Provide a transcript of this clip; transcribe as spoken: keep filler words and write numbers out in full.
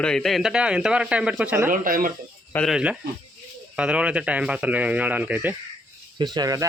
అయితే ఎంత టైం, ఎంతవరకు టైం పెట్టుకోవచ్చు అన్న? టైం పడుతుంది. పది రోజుల? పది రోజులు అయితే టైం పడుతుంది వినడానికి అయితే. చూసినారు కదా.